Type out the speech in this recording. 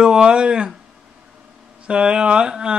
Saya.